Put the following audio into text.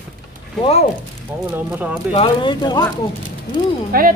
Wow! Ako, wala akong masabi. Lalo na itong hot, oh. Kaya.